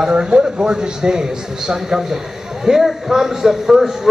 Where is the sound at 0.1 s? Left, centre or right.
Right.